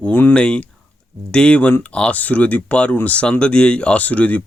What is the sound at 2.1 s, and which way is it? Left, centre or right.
Speech, left.